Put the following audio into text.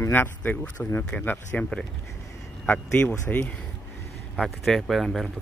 Caminar de gusto, sino que andar siempre activos ahí, para que ustedes puedan ver un poquito.